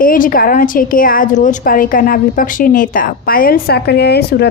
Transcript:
તે જ કારણ છે કે આજ રોજ પાલિકાના વિપક્ષી નેતા પાયલ સાકરિયાએ સુરત.